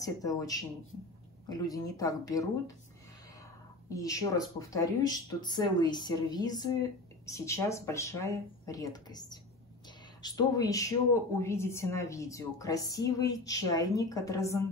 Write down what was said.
Это очень люди не так берут. И еще раз повторюсь, что целые сервизы сейчас большая редкость. Что вы еще увидите на видео? Красивый чайник от